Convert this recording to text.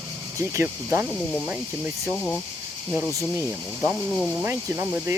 Тільки в даному моменті ми цього не розуміємо. В даному моменті нам видається.